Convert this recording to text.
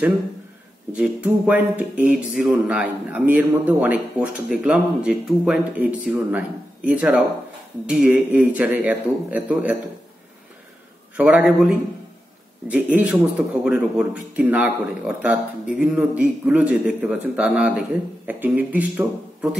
যে 2.809, আমি এর মধ্যে অনেক পোস্ট দেখলাম যে 2.809, এছাড়াও ডিএ এইচআরএ এত এত এত। সবার আগে বলি যে এই সমস্ত খবরের ওপর ভিত্তি না করে, অর্থাৎ বিভিন্ন দিকগুলো যে দেখতে পাচ্ছেন তা না দেখে একটি নির্দিষ্ট।